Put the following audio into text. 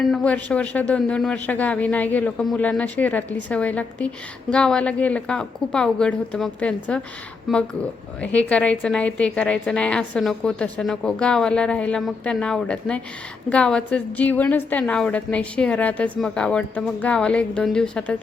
वर्ष वर्ष 2-2 वर्ष गावी नाही गेलो का मुलांना शहरातली सवय लागती. गावाला गेलं का खूप अवघड होतं मग त्यांचं. मग हे करायचं नाही, ते करायचं नाही, असं नको, तसं नको. गावाला राहायला मग त्यांना आवडत नाही. गावाचं जीवनच त्यांना आवडत नाही. शहरातच मग आवडतं. मग गावाला 1-2 दिवसातच.